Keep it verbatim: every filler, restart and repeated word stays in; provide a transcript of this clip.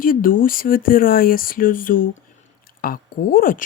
Дідусь витирає сльозу, а курочка.